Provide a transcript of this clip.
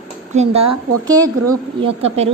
క్రింద ఒకే గ్రూప్ యొక్క.